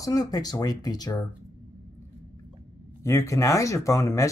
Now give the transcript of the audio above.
New Pixel 8 feature. You can now use your phone to measure.